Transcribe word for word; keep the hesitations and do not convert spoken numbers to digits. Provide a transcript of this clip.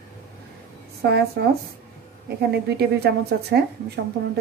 Soya sauce এখানে দুই table চামচ আছে, আমি সম্পূর্ণটা।